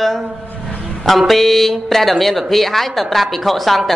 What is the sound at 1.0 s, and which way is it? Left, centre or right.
Speech, centre.